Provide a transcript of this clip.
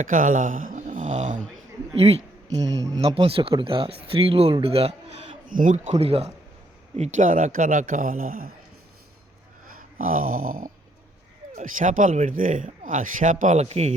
రకాల ఇవి నపుంసకుడిగా, స్త్రీలోలుడిగా, మూర్ఖుడిగా ఇట్లా రకరకాల శాపాలు పెడితే ఆ శాపాలకి.